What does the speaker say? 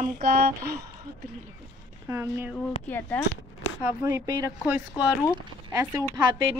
का हमने वो किया था। हाँ वहीं पे ही रखो इसको, और ऐसे उठाते नहीं।